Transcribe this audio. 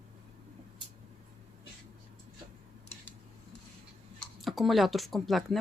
Акумулятор в комплект не